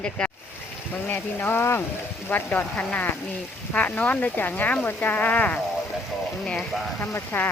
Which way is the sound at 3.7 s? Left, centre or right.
Left.